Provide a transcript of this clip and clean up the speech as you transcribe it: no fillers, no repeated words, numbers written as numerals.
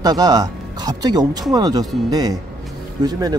다가 갑자기 엄청 많아졌는데 요즘에는.